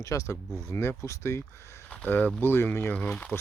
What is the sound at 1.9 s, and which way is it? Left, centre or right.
Speech, left.